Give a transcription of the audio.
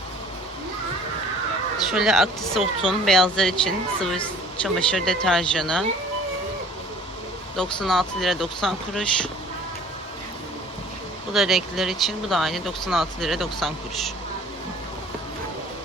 Şöyle Actisoft'un beyazlar için sıvı çamaşır deterjanı 96 lira 90 kuruş. Bu da renkler için, bu da aynı 96 lira 90 kuruş.